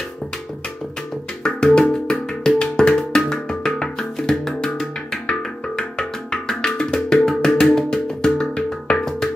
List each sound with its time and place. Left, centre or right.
1.4 s music: centre